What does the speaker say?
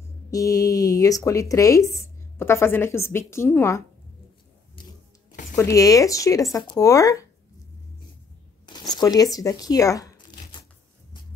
E eu escolhi três. Vou tá fazendo aqui os biquinhos, ó. Escolhi este, dessa cor. Escolhi esse daqui, ó.